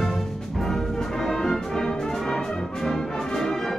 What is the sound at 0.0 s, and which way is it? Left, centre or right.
Music, centre.